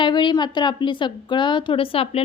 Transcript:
त्यावेळी मात्र आपली सगळं थोडंसं आपल्या.